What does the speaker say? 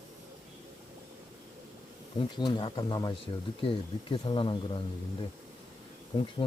봉축은 약간 남아있어요. 늦게 산란한 거라는 얘기인데 봉축은.